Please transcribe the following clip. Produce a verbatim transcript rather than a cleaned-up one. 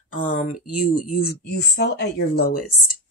Um, you, you've, you felt at your lowest.